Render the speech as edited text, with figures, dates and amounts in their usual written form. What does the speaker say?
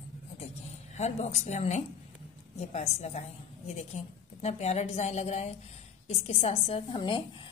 देखें हर बॉक्स पे हमने ये पर्ल्स लगाए हैं। ये देखें कितना प्यारा डिज़ाइन लग रहा है। इसके साथ साथ हमने